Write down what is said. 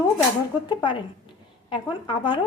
ব্যবহার করতে পারেন। এখন আবারও।